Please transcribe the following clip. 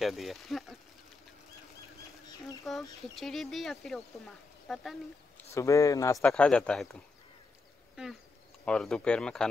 क्या दिया? उनको खिचड़ी दी या फिर उपमा, पता नहीं। सुबह नाश्ता खा जाता है तू? और दोपहर में खाना?